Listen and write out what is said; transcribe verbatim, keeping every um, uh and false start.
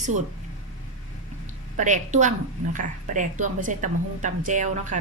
สูตร ปลาแดกต้วงนะคะปลาแดกต้วงไม่ใช่ตำบักหุ่งตำแจ่วเนาะค่ะ